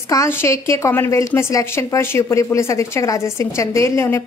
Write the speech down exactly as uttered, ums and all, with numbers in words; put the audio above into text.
मुस्कान शेख के कॉमनवेल्थ में सिलेक्शन पर शिवपुरी पुलिस अधीक्षक राजेश सिंह चंदेल ने उन्हें।